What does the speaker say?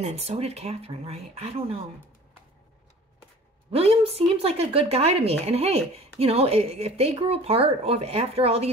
And then so did Catherine, right? I don't know. William seems like a good guy to me. And hey, you know, if they grew apart after all these